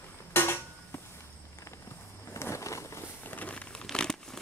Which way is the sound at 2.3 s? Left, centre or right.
Left.